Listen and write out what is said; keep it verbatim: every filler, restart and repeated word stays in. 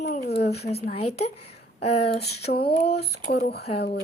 Ви вже знаєте, е, що скоро Хеллоуін.